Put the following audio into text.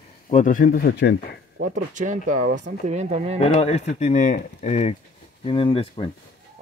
480. 480, bastante bien también. Pero este tiene un descuento.